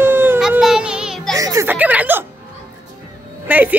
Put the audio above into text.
¡Se está quebrando! No es